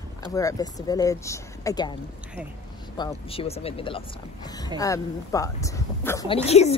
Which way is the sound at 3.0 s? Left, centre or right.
Centre.